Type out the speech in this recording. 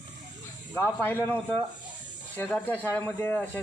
गाव पाहिलं नव्हतं. शेजारच्या शाळेमध्ये.